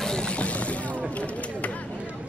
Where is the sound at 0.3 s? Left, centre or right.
Left.